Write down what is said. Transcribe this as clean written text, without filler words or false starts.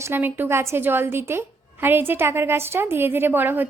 আসলাম একটু গাছে জল দিতে। আর এই যে টাকার গাছটা ধীরে ধীরে বড় হচ্ছে।